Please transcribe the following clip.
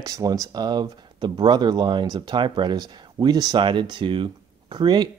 Excellence of the Brother lines of typewriters, we decided to create